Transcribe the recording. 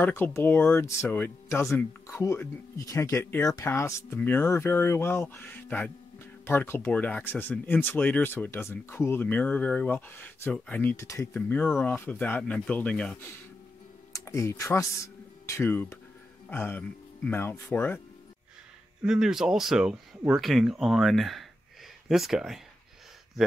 Particle board, so it doesn't cool, you can't get air past the mirror very well. That particle board acts as an insulator, so it doesn't cool the mirror very well. So I need to take the mirror off of that, and I'm building a truss tube mount for it. And then there's also working on this guy.